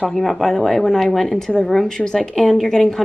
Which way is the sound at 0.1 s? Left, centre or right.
Centre.